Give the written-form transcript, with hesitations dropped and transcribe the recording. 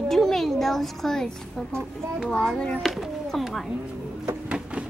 Do make those clothes for water. Come on.